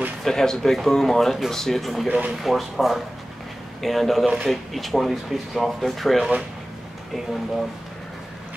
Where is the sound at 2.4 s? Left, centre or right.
Centre.